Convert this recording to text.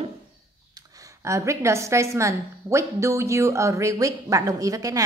Read the statement. Which do you agree with? Bạn đồng ý với cái nào?